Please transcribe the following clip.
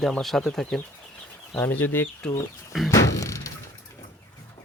আমার সাথে থাকেন, আমি যদি একটু।